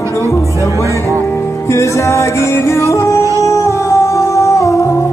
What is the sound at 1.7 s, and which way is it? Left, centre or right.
Music, left.